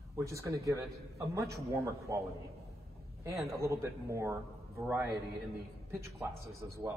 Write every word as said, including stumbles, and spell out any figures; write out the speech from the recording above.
Which is gonna give it a much warmer quality and a little bit more variety in the pitch classes as well.